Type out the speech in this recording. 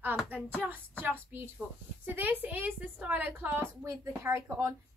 And just beautiful. So this is the Stylo clasp with the carrycot on.